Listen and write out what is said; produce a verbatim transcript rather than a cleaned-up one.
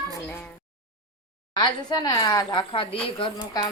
અને આજ છે ને આજ આખા દી ઘરનું કામ.